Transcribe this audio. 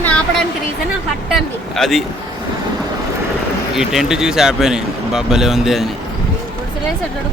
ఆపడానికి reason hot అంది. అది ఈ టెంట్ చూసి ఆపాను, బబ్బలే ఉంది అని. గుడిసెలేసేటప్పుడు.